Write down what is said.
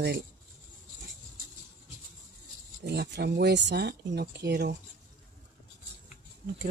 De la frambuesa y no quiero.